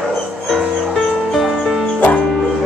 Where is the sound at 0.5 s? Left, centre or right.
Centre.